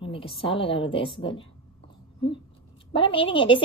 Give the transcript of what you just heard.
I make a salad out of this, but I'm eating it. This